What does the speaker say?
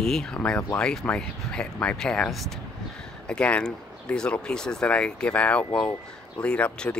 My life, my past. Again, these little pieces that I give out will lead up to